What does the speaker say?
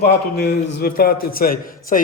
Багато не звертати цей. Це.